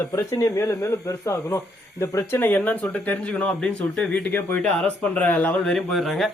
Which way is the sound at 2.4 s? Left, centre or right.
Left.